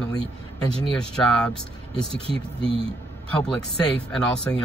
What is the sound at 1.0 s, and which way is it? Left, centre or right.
Speech, centre.